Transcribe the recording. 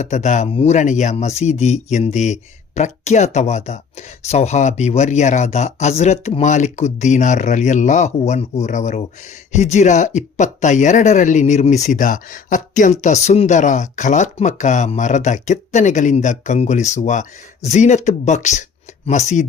ಭಾರತದ ಮೂರನೆಯ ಮಸೀದಿ ಎಂದೇ ಪ್ರಖ್ಯಾತವಾದ ಸೌಹಾಬಿ ವರ್ಯರಾದ ಹಜ್ರತ್ ಮಾಲಿಕುದ್ದೀನಾರ್ ರಲಿಯಲ್ಲಾಹು ಅನ್ಹುರವರು ಹಿಜಿರಾ 22ರಲ್ಲಿ ನಿರ್ಮಿಸಿದ ಅತ್ಯಂತ ಸುಂದರ ಕಲಾತ್ಮಕ ಮರದ ಕೆತ್ತನೆಗಳಿಂದ ಕಂಗೊಳಿಸುವ ಝೀನತ್ ಬಕ್ಷ್ ಮಸೀದಿ.